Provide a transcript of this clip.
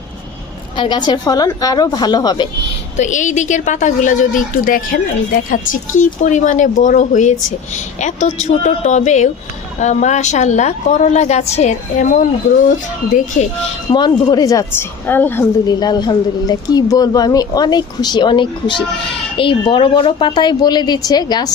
আর গাছের ফলন আরও ভালো হবে। তো এই দিকের পাতাগুলো যদি একটু দেখেন, আমি দেখাচ্ছি কি পরিমাণে বড় হয়েছে। এত ছোট টবেও মাশাআল্লাহ করলা গাছের এমন গ্রোথ দেখে মন ভরে যাচ্ছে। আলহামদুলিল্লাহ আলহামদুলিল্লাহ, কি বলবো, আমি অনেক খুশি, অনেক খুশি। এই বড় বড় পাতাই বলে দিচ্ছে গাছ।